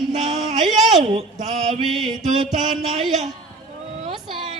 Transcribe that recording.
అయ్యా దావీదు తనయ. హోసన్నా.